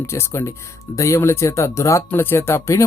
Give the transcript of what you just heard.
చేసుకోండి. దయ్యముల చేత, దురాత్మల చేత.